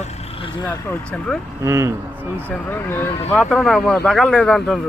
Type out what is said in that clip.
వచ్చినాక వచ్చిండ్రు, చూసిండ్రు. మాత్రం నాకు తగలలేదు అంటుండ్రు.